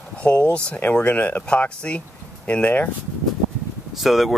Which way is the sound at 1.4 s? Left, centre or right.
Left.